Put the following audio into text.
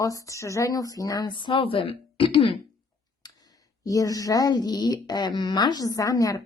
Ostrzeżeniu finansowym. Jeżeli masz zamiar